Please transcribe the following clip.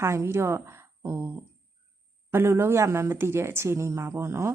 ထိုင်ပြီးတော့ဟိုဘယ်လိုလုပ်ရမှန်းမသိတဲ့အခြေအနေမှာပေါ့နော်။